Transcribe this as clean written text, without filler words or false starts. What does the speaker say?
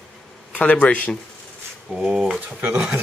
Calibration. 오, 좌표도.